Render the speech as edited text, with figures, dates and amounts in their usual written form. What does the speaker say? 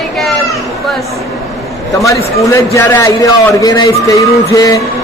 કે બસ. તમારી સ્કૂલે જ જ્યારે આ ઓર્ગેનાઇઝ કર્યું છે.